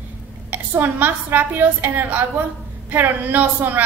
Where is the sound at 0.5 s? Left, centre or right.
Right.